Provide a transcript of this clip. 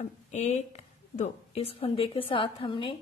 अब 1 2 इस फंदे के साथ हमने।